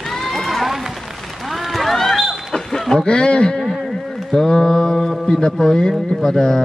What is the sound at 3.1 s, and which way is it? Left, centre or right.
Speech, left.